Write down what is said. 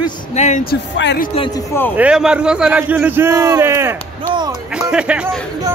Reached 94. I reached 94. Eh, mara sasa lakini chile. No.